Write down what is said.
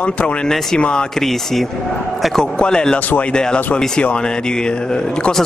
Contro un'ennesima crisi. Ecco, qual è la sua idea, la sua visione di cosa